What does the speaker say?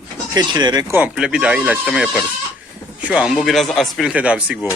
Keçileri komple bir daha ilaçlama yaparız. Şu an bu biraz aspirin tedavisi gibi oldu.